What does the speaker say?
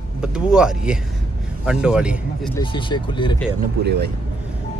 बदबू आ रही है अंडों वाली, इसलिए शीशे खुले रखे हमने पूरे भाई।